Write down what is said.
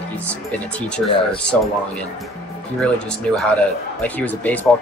He's been a teacher for so long, and he really just knew how to, like, he was a baseball